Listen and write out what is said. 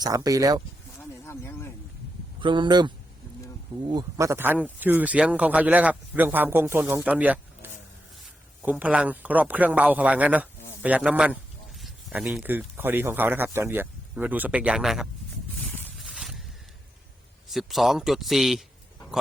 3 ปีแล้ว บ่ทันได้ทำหยังเลย เครื่องเดิม เดิม ๆอู้มาตรฐานชื่อเสียงของเขาอยู่แล้วครับ เรื่องความคงทนของจอห์นเดียร์ คุ้มพลังรอบเครื่องเบาเขาว่างั้นเนาะประหยัดน้ำมัน อันนี้คือข้อดีของเขานะครับจอห์นเดียร์มาดูสเปคยางหน้าครับ 12.4